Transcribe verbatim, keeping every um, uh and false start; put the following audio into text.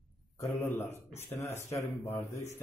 Qırılırlar. Üç dənə əsgərim vardı, üç.